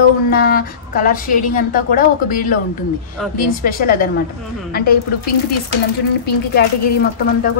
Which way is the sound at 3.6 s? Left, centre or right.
Left.